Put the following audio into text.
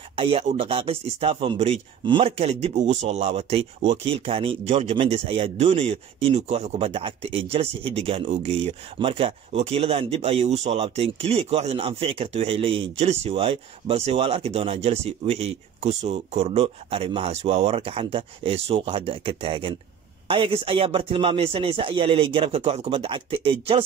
Ayaa u dhaqaaqis Stamford Bridge mar kale dib ugu soo laabatay. Wakiilkani Jorge Mendes ayaa doonayo inuu kooxda kubadda cagta ee Chelsea xidigan uu geeyo. Marka wakiiladan dib ayay ugu soo laabteen, keliya kooxdan anfici karta waxay leeyihiin Chelsea waaye, balse waa la arki doonaa Chelsea wixii kusoo kordho arrimahaas. Waa wararka xanta ee suuqa hadda ka taagan. Ajax ayaa bartilmaameysanaysa ayaa leelay garabka kooxda kubadda cagta ee Chelsea.